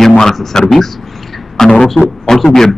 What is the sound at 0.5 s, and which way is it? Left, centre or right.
A man's voice, centre.